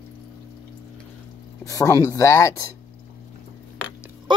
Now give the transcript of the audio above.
From that.